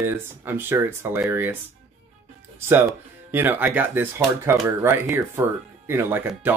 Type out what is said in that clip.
Is. I'm sure it's hilarious. So, you know, I got this hardcover right here for, you know, like $1.